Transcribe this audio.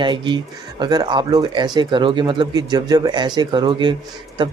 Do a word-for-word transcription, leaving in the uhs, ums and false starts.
आएगी। अगर आप लोग ऐसे करोगे, मतलब कि जब जब ऐसे करोगे तब।